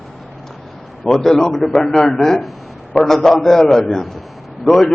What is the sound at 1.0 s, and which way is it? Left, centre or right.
A man's voice, centre.